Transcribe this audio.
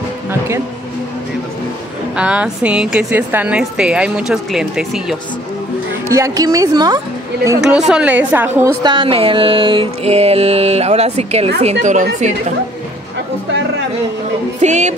¿A quién? Ah, sí, que sí están, hay muchos clientecillos. Y aquí mismo incluso les ajustan el ahora sí que el cinturoncito. Ajustar a mi Sí.